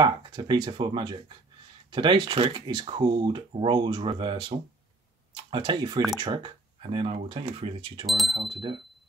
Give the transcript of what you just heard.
Back to Peter Ford Magic. Today's trick is called Roles Reversal. I'll take you through the trick and then I will take you through the tutorial how to do it.